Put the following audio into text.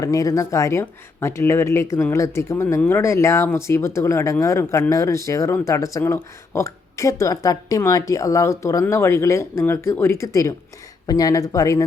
പറഞ്ഞിരുന്ന കാര്യം മറ്റുള്ളവരിലേക്ക് നിങ്ങൾ എത്തിക്കുമ്പോൾ നിങ്ങളുടെ എല്ലാ മുസീബത്തുകളും ഇടങ്ങേറും കണ്ണേറും ഷെഹറും തടസ്സങ്ങളും ഒക്കെ തട്ടി മാറ്റി അള്ളാഹു തുറന്ന വഴികൾ നിങ്ങൾക്ക് ഒരുക്കി തരും. അപ്പം ഞാനത് പറയുന്നത്.